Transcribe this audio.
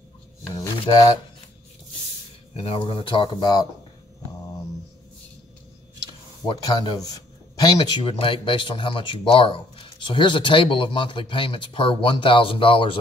I'm going to read that. And now we're going to talk about what kind of payments you would make based on how much you borrow. So here's a table of monthly payments per $1,000.